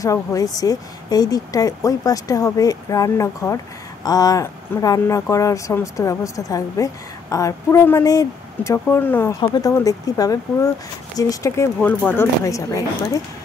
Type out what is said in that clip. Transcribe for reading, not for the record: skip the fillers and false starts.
সব হয়েছে। এই দিকটায় ওই পাশটা হবে রান্নাঘর, আর রান্না করার সমস্ত ব্যবস্থা থাকবে। আর পুরো মানে যখন হবে তখন দেখতেই পাবে পুরো জিনিসটাকে ভোল বদল হয়ে যাবে একবারে।